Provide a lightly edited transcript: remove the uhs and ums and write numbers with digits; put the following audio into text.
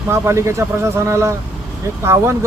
महापालिकेच्या प्रशासनाला एक आव्हान.